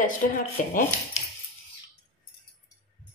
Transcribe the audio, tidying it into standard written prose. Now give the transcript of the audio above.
ಅಷ್ಟು ಹಾಕ್ತೇನೆ.